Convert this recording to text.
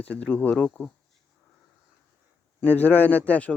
22 року. Невзирає на те, що